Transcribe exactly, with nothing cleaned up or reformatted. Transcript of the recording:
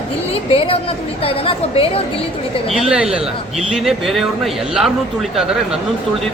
ಗಿಲ್ಲಿ ಬೇರೆಯವ್ರನ್ನ ತುಳಿತಾ ಇದ್ದಾನ ಅಥವಾ ಬೇರೆಯವ್ರ ಗಿಲ್ಲಿ ತುಳಿತಾ ಇದ್ದಾನ? ಇಲ್ಲ ಇಲ್ಲ ಇಲ್ಲ, ಗಿಲ್ಲಿನೇ ಬೇರೆಯವ್ರನ್ನ ಎಲ್ಲಾರನ್ನೂ ತುಳಿತಾ ಇದಾರೆ. ನನ್ನನ್ನು ತುಳಿದಿದ್ದಾರೆ.